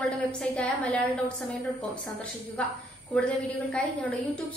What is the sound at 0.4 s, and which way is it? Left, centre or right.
Speech, centre.